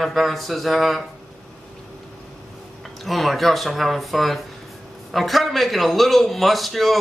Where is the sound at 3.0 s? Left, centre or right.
Centre.